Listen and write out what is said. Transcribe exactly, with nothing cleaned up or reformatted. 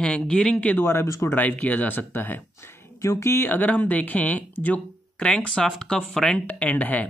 Gearing के द्वारा भी उसको ड्राइव किया जा सकता है, क्योंकि अगर हम देखें जो क्रैंक शाफ्ट का फ्रंट एंड है।